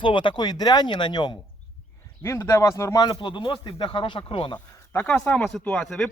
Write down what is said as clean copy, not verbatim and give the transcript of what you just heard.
Слово, такої дряні на ньому, він буде у вас нормально плодоносити і буде хороша крона. Така сама ситуація. Ви